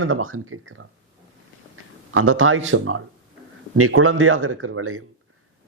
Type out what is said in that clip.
அந்த மகன் கேட்கிறான். அந்த தாய் சொன்னாள், நீ குழந்தையாக இருக்கிற வேளையில்